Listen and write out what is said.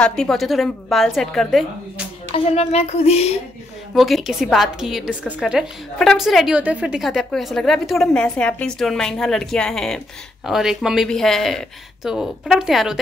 साथ नहीं पहुंचे, थोड़े बाल सेट कर दे। असल में मैं खुद ही वो किसी बात की डिस्कस कर रहे हैं। फटाफट से रेडी होते हैं, फिर दिखाते हैं आपको कैसा लग रहा है। अभी थोड़ा मैस है, please don't mind. हाँ लड़कियां हैं और एक मम्मी भी है, तो फटाफट तैयार होते हैं।